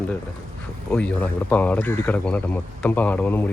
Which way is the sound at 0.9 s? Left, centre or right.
Centre.